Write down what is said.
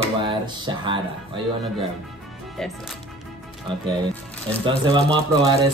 Probar Shahara. What you wanna grab? Eso. Ok. Entonces vamos a probar.